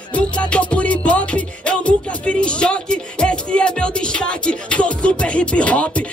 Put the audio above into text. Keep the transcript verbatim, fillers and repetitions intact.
Nunca tô por ibope, eu nunca firo em choque. Esse é meu destaque, sou super hip hop.